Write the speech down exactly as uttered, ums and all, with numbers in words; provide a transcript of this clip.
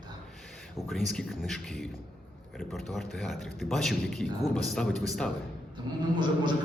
Українські книжки, репертуар театрів. Ти бачив, який Курбас ставить вистави? Та, ну, може, може.